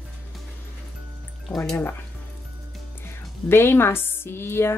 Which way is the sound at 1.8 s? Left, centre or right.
Left.